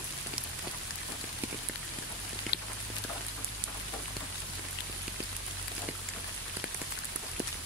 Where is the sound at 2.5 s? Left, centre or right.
Left.